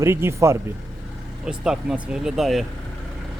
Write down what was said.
В рідній фарбі. Ось так у нас виглядає.